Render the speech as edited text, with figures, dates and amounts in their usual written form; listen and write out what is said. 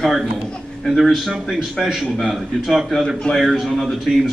Cardinal, and there is something special about it. You talk to other players on other teams.